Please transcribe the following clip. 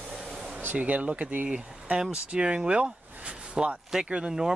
So you get a look at the M steering wheel. A lot thicker than normal.